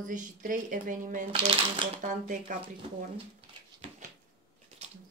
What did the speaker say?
23 evenimente importante Capricorn.